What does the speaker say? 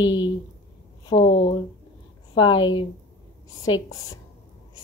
3, 4, 5, 6.